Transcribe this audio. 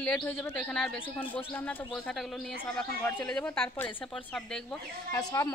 Late হয়ে যাবে, তো এখানে আর বেশিক্ষণ বসলাম না। তো বই খাতাগুলো নিয়ে সব এখন ঘর চলে যাবো, তারপর এসে পর সব দেখবো। আর সব।